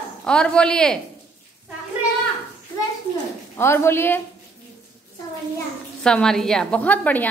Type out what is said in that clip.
और बोलिए। कृष्ण। और बोलिए। समरिया। बहुत बढ़िया।